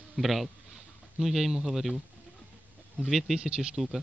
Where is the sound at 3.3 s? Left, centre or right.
Right.